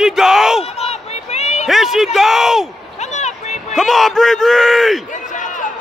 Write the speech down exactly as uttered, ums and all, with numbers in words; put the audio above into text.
She go. Come on, Bree Bree. Here she go. Come on, Bree Bree. Come on, Bree Bree.